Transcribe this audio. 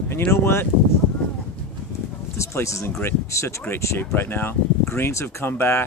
And you know what? This place is in such great shape right now. Greens have come back.